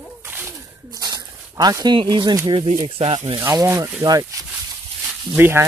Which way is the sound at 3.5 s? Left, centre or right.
Right.